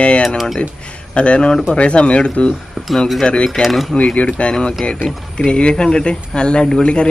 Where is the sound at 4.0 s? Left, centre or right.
Left.